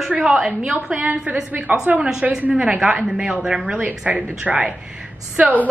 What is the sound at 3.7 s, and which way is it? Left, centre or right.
A woman's voice, right.